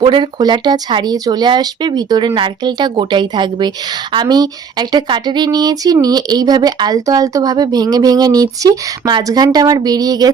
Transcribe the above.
খোলাটা ছাড়িয়ে চলে আসবে, ভিতরে নারকেলটা গোটাই থাকবে। আমি একটা কাটারি নিয়েছি, নিয়ে এইভাবে আলতো আলতোভাবে ভেঙে ভেঙে নিচ্ছি। মাঝখানটা আমার বেরিয়ে গেছে।